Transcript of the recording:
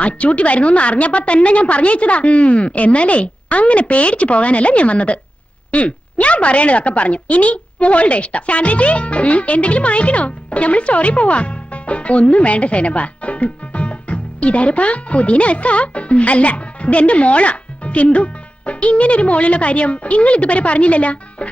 അച്ചൂട്ടി വരുന്നു അറിഞ്ഞപ്പോ തന്നെ ഞാൻ പറഞ്ഞയച്ചതാ. എന്നാലേ അങ്ങനെ പേടിച്ചു പോകാനല്ല ഞാൻ വന്നത്. ഞാൻ പറയണതൊക്കെ പറഞ്ഞു, ഇനി മോളുടെ ഇഷ്ടം. ശാന്തേച്ചി, എന്തെങ്കിലും വായിക്കണോ? നമ്മൾ സ്റ്റോറി പോവാ. ഒന്നും വേണ്ട സൈനബ. ഇതാരപ്പാ പുതിയ നഴ്സാ? അല്ല, ഇതെന്റെ മോളാ സിന്ധു. ഇങ്ങനെ ഒരു മോളുള്ള കാര്യം നിങ്ങൾ ഇതുവരെ പറഞ്ഞില്ലല്ലോ.